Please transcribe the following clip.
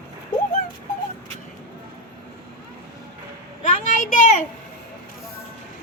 রাঙাই দে।